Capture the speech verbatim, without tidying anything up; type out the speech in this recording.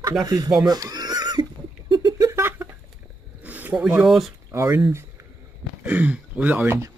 That is vomit. What was yours? Orange. What was it orange?